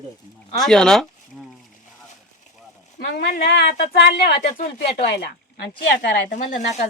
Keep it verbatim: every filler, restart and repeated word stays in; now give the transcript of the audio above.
Chia ना. मग म्हणलं आता चालले होत्या चूल पेटवायला आणि चिया करायचं, म्हणलं नका.